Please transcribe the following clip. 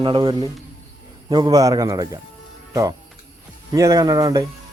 കണ്ണട ഊരല് നമുക്ക് വേറെ കണ്ണട വയ്ക്കാം കേട്ടോ. ഇനി ഏതാ കണ്ണട വേണ്ടേ?